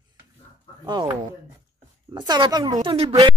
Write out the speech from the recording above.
Oh. Masarap ang luto ni Bre.